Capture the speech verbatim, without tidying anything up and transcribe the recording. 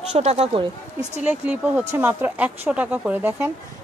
একশো টাকা করে। স্টিলের ক্লিপও হচ্ছে মাত্র একশো টাকা করে। দেখেন।